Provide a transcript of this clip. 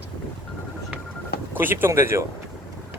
90 정도 되죠?